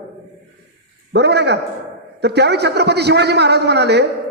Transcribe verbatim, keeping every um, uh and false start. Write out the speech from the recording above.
बरोबर आहे का? तर त्यावेळी छत्रपती शिवाजी महाराज म्हणाले.